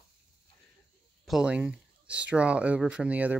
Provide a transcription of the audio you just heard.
Pulling straw over from the other